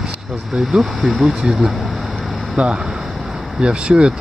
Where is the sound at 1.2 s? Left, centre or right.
Centre.